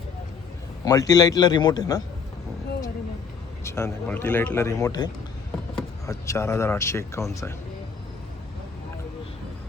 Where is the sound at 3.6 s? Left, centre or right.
Centre.